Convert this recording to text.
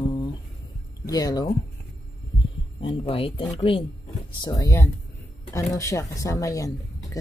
Yellow and white and green. So, ayan. Ano siya, kasama yan.